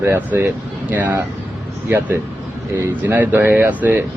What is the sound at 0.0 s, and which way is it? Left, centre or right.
Speech, right.